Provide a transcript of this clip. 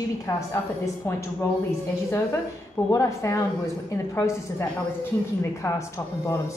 Cast up at this point to roll these edges over, but what I found was in the process of that I was kinking the cast top and bottom.